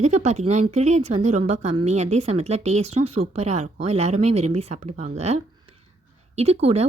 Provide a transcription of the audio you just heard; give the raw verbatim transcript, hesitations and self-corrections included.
இதுக்கு பார்த்திங்கன்னா இன்க்ரீடியன்ஸ் வந்து ரொம்ப கம்மி, அதே சமயத்தில் டேஸ்ட்டும் சூப்பராக இருக்கும், எல்லாருமே விரும்பி சாப்பிடுவாங்க. இது கூட.